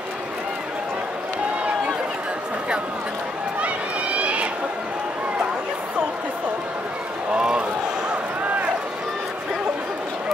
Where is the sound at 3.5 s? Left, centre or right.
Right.